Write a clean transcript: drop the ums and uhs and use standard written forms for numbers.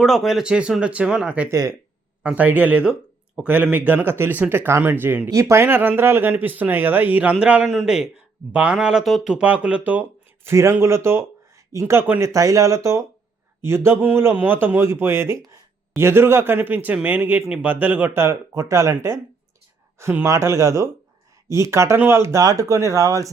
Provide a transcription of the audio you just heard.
కూడా ఒకవేళ చేసి ఉండొచ్చేమో, నాకైతే అంత ఐడియా లేదు. ఒకవేళ మీకు గనక తెలిసుంటే కామెంట్ చేయండి. ఈ పైన రంధ్రాలు కనిపిస్తున్నాయి కదా, ఈ రంధ్రాల నుండి బాణాలతో, తుపాకులతో, ఫిరంగులతో, ఇంకా కొన్ని తైలాలతో యుద్ధభూమిలో మోత మోగిపోయేది. ఎదురుగా కనిపించే మెయిన్ గేట్ని బద్దలు కొట్టాలంటే మాటలు కాదు, ఈ కటన్ వాళ్ళు దాటుకొని రావాల్సిన.